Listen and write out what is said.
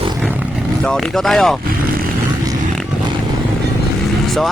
So dito tayo. So